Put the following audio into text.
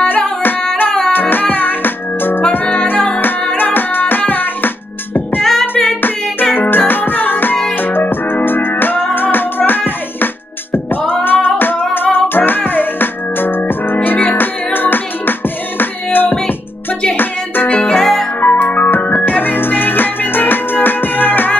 Alright, alright, alright. Alright, alright, alright, alright. Everything is gonna be alright. Alright. If you feel me, if you feel me, put your hands in the air. Everything is gonna be alright.